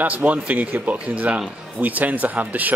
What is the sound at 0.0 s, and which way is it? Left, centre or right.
Speech, right.